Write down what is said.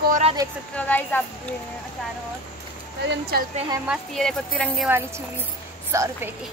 कोहरा देख सकते हो गाइस आप चारों ओर। तो हम चलते हैं मस्त। ये देखो तिरंगे वाली चूड़ी 100 रुपए की।